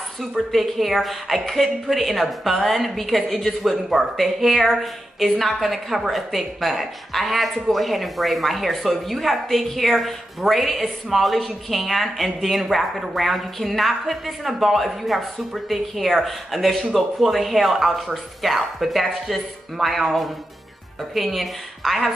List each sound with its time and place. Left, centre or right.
0.5 s speech: centre